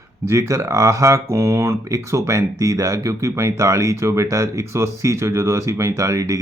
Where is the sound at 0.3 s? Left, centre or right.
Right.